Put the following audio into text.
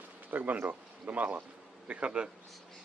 Tak Bendo, kdo má hlad? Richarde?